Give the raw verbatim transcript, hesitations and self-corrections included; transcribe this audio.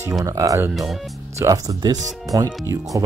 You wanna, I don't know. So after this point, you cover.